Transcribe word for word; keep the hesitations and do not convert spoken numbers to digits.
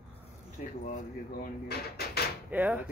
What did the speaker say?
It'll take a while to get going again. Yeah.